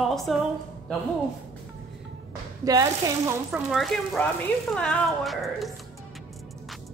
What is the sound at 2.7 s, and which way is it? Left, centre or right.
Speech, centre.